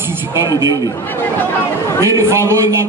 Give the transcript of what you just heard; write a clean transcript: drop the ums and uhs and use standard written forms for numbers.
Necessitamos dele. Ele falou.